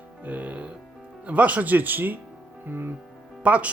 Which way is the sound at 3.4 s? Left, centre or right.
Right.